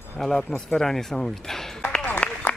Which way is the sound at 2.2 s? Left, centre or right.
Left.